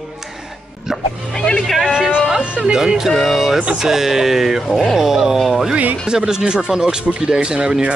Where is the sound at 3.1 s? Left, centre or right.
Centre.